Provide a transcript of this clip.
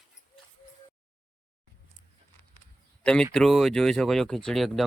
તો મિત્રો, જોઈ શકો છો, ખીચડી એકદમ.